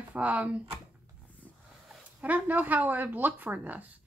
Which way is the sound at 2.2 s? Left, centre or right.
Right.